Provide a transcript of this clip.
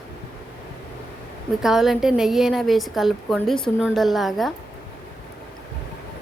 మీకు కావాలంటే నెయ్యి అయినా వేసి కలుపుకోండి సున్నుండల్లాగా.